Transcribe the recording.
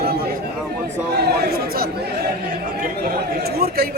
1000 ಚೂರು ಕೈ.